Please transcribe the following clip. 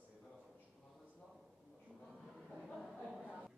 Sezar, das habe ich schon mal alles.